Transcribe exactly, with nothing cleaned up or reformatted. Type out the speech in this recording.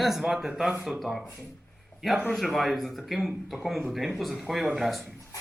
Мене звати так-то, так-то. Я проживаю за таким, такому будинку, за такою адресою.